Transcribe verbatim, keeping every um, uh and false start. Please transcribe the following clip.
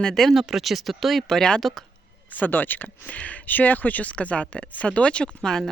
Не дивно, про чистоту і порядок садочка. Що я хочу сказати? Садочок в мене.